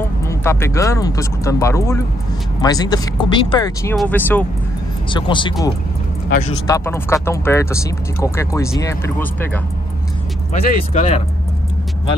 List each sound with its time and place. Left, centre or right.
0.3 s speech: centre
6.7 s speech: centre
10.5 s speech: centre